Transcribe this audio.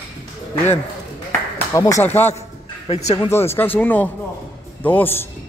Bien. Vamos al hack. 20 segundos de descanso. 1, 2.